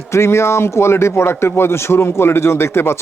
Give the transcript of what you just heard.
Premium quality প্রোডাক্টের প্রয়োজন, showroom কোয়ালিটির জন্য দেখতে পাচ্ছেন।